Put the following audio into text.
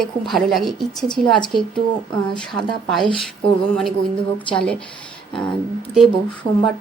খুব ভালো লাগে। ইচ্ছে ছিল আজকে একটু সাদা পায়েস করবো, মানে গোবিন্দভোগ চালের দেবো। সোমবার।